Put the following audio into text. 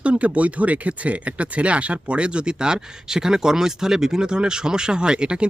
বৈধ রেখেছে। একটা ছেলে আসার পরে যদি তার সেখানে কর্মস্থলে বিভিন্ন ধরনের সমস্যা হয়, এটা কিন্তু।